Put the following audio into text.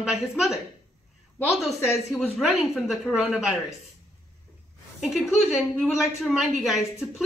By his mother. Waldo says he was running from the coronavirus. In conclusion, we would like to remind you guys to please.